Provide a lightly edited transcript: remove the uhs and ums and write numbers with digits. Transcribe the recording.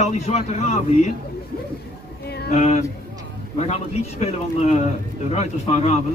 Al die zwarte raven hier. Wij gaan het liedje spelen van de ruiters van Raven.